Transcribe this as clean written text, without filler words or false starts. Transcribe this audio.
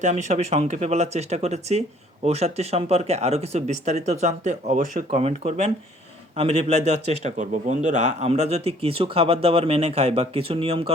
আমি সবই সংক্ষেপে বলার চেষ্টা করেছি। ঔষধটি সম্পর্কে আরও কিছু বিস্তারিত জানতে অবশ্যই কমেন্ট করবেন, আমি রিপ্লাই দেওয়ার চেষ্টা করব। বন্ধুরা, আমরা যদি কিছু খাবার দাবার মেনে খাই বা কিছু নিয়ম।